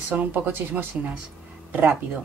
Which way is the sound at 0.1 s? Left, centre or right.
Right.